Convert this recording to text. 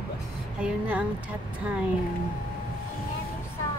Ayun na ang Chatime.